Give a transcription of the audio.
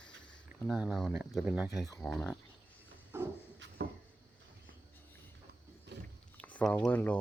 ข้างหน้าเราเนี่ยจะเป็นร้านขายของนะ Flower.